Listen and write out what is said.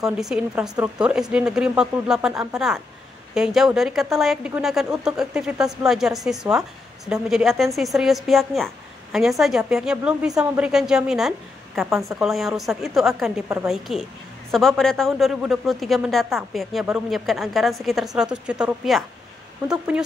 Kondisi infrastruktur SD Negeri 48 Ampenan yang jauh dari kata layak digunakan untuk aktivitas belajar siswa sudah menjadi atensi serius pihaknya. Hanya saja pihaknya belum bisa memberikan jaminan kapan sekolah yang rusak itu akan diperbaiki. Sebab pada tahun 2023 mendatang pihaknya baru menyiapkan anggaran sekitar 100 juta rupiah untuk penyusunan.